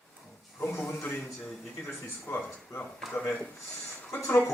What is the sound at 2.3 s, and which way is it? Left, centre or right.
Speech, left.